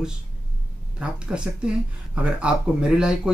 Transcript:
प्राप्त कर सकते हैं। अगर आपको मेरे लायक कोई